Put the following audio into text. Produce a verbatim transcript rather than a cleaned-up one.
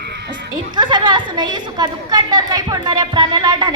इतकं सगळं असूनही सुखादुःखात डरकाळी फोडणाऱ्या प्राण्याला.